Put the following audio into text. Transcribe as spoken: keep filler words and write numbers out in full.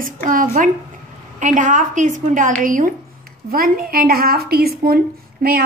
One and half teaspoon डाल रही हूँ। One and half teaspoon मैं यहाँ।